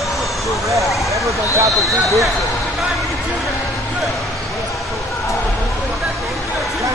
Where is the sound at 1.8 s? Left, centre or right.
Centre.